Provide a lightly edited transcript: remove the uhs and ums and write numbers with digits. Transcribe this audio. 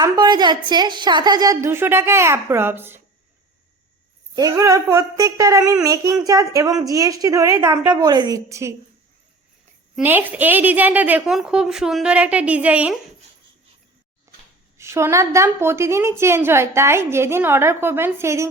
দাম পড়ে যাচ্ছে 7200 টাকা অ্যাপ্রক্স। এগুলোর প্রত্যেকটার আমি মেকিং চার্জ এবং জিএসটি ধরে দামটা বলে দিচ্ছি। নেক্সট এই ডিজাইনটা দেখুন, খুব সুন্দর একটা ডিজাইন। সোনার দাম প্রতিদিনই চেঞ্জ হয়, তাই যেদিন অর্ডার করবেন সেই দিন।